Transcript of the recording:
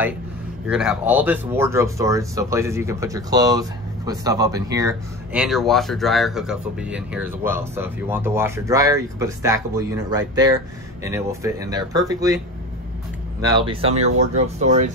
You're gonna have all this wardrobe storage, so places you can put your clothes, put stuff up in here, and your washer dryer hookups will be in here as well. So if you want the washer dryer, you can put a stackable unit right there and it will fit in there perfectly. And that'll be some of your wardrobe storage.